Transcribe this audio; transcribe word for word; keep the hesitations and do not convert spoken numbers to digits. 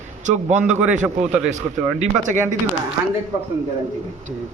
চোখ বন্ধ করে এসব কবুতর রেস করতে পারেন। ডিম বাচ্চা গ্যারান্টি দিবেন? Hundred percent guarantee. ঠিক।